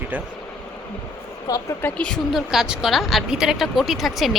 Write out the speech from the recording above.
এটা। ক্রপ টপটা কি সুন্দর কাজ করা, আর ভিতরে একটা কোটি থাকছে।